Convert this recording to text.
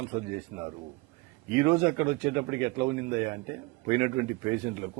Transfer చేసినారు. ఈ రోజు అక్కడ వచ్చేటప్పటికి ఎట్లా ఉన్నిందయ్యా అంటే పోయినటువంటి పేషెంట్లకు.